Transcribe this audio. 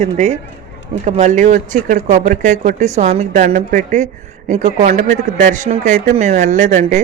ఇంకా మళ్ళీ వచ్చి ఇక్కడ కొబ్బరికాయ కొట్టి స్వామికి దండం పెట్టి ఇంకా కొండ మీదకి దర్శనంకి అయితే మేము వెళ్ళలేదండి.